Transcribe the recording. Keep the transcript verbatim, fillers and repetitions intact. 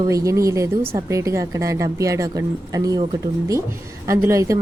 వెయ్యనీయలేదు. సపరేట్గా అక్కడ dump yard అని ఒకటి ఉంది, అందులో అయితే.